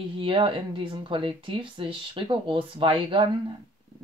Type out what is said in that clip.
Hier in diesem Kollektiv sich rigoros weigern,